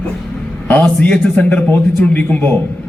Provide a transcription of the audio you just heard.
ആ CH centre പ്രവർത്തിച്ചുകൊണ്ടിരിക്കുമ്പോ.